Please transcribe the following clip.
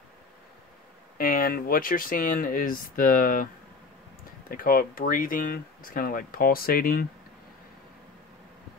And what you're seeing is they call it breathing. It's kind of like pulsating.